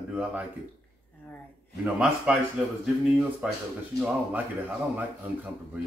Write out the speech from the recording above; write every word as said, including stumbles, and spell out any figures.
Do I like it? All right. You know, my spice level is different than your spice level because you know I don't like it. I don't like uncomfortable.